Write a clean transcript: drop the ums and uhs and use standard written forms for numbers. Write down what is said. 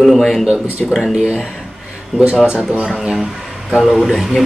Lumayan bagus cukuran dia. Gue salah satu orang yang kalau udah.